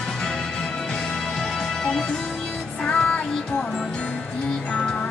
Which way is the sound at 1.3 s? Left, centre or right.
Centre.